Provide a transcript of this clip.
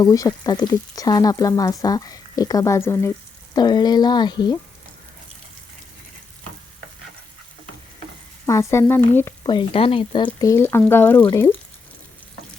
बघू शकता किती छान आपला मासा एका बाजूने तळलेला आहे. माशांना नीट पलटा, नाही तर तेल अंगावर उडेल.